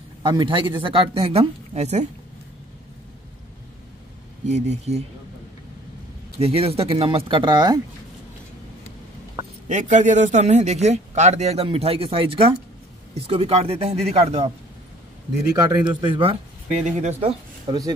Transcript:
अब मिठाई के जैसा काटते हैं एकदम ऐसे। ये देखिए, देखिए दोस्तों कितना मस्त कट रहा है। एक कर दिया दोस्तों हमने, देखिए काट दिया एकदम मिठाई के साइज का। इसको भी काट देते हैं। दीदी काट दो आप, दीदी काट रही है दोस्तों इस बार। तो ये देखिए दोस्तों, और उसे।